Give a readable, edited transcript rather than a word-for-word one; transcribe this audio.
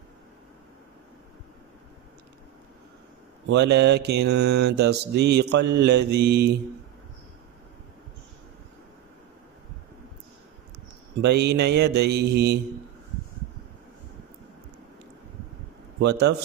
ولكن تصديق الذي بين يديه.